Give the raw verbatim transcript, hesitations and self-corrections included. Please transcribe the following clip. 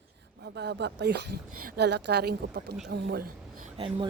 Mababa pa yung lalakarin ko papuntang mall. Ayan, mall.